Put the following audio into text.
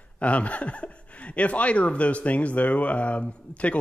If either of those things, though, tickles